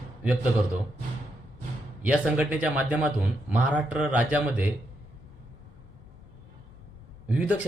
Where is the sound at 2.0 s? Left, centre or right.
Centre.